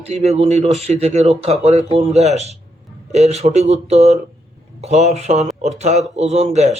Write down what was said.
অতিবেগুনি রশ্মি থেকে রক্ষা করে কোন গ্যাস? এর সঠিক উত্তর খ অপশন, অর্থাৎ ওজোন গ্যাস।